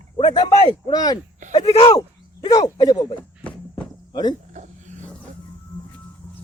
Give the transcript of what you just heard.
উড়াইতাম ভাই। উড়ান। এই দিখাও দিখাও, এই যে বল ভাই। আরে।